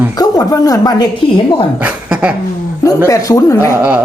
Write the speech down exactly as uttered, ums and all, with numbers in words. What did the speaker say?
คือหมดว่าเงินบ้านเลขที่เห็นบ่กันหนึ่งแปดศูนย์นั่นไหม เออเออ